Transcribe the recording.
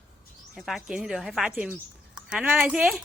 ให้ฟ้ากินให้ดูให้ฟ้าชิม หันมาหน่อยสิ